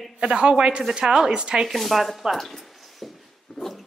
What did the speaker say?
The whole weight of the towel is taken by the plait.